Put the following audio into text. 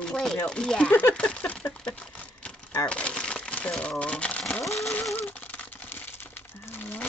Wait, yeah. All right. So, oh, I